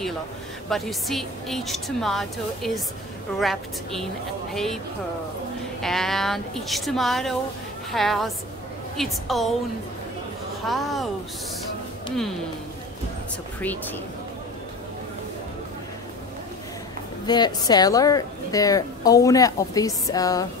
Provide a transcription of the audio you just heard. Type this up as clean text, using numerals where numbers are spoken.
Kilo. But you see, each tomato is wrapped in a paper, and each tomato has its own house. So pretty. The seller, the owner of this